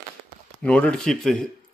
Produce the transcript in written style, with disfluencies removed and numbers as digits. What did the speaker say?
In order to keep the